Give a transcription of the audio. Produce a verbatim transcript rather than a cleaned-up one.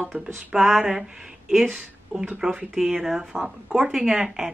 Te besparen is om te profiteren van kortingen en